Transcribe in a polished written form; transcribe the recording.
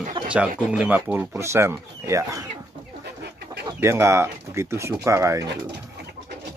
Jagung 50% ya. Dia nggak begitu suka kayaknya.